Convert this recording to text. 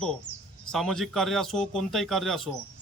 सामाजिक कार्य असो, कोणतंही कार्य असो.